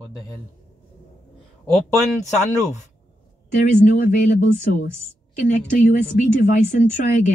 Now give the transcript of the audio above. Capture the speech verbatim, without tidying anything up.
What the hell? Open sunroof. There is no available source. Connect a U S B device and try again.